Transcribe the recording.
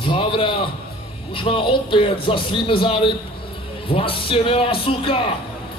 Vávra už má opět za svými zády Vlastimila Suka.